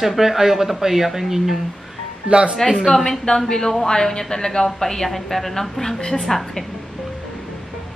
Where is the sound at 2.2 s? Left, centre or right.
Right.